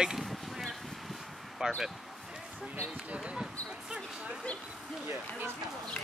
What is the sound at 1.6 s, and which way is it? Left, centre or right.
Speech, centre.